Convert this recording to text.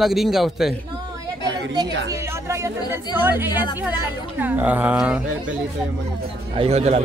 La gringa usted. No, ella es del, si el otro hay otro es del sol, ella es hija de la luna. Ajá. El pelito bien bonito. Hay hijos de la